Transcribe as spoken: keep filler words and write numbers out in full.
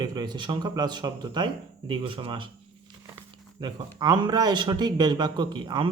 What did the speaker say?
রয়েছে, সংখ্যা প্লাস শব্দ, তাই দ্বিগু সমাস। দেখো, আমরা এর সঠিক ব্যাসবাক্য কি? আমরা।